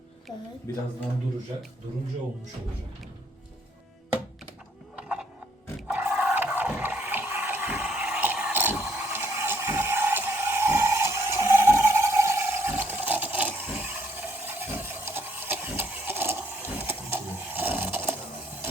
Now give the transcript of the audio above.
Evet. Birazdan duracak. Durunca olmuş olacak. 2 dakika.